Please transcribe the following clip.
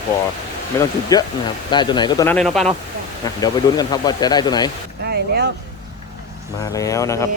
พอไม่ต้องจุดเยอะนะครับได้ตัวไหนก็ตัวนั้นเลยเนาะป้าเนาะนะเดี๋ยวไปลุ้นกันครับว่าจะได้ตัวไหน ได้แล้ว มาแล้วนะครับ